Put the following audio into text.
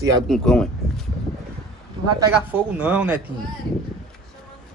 Com cão, é. Não vai pegar fogo não, Netinho.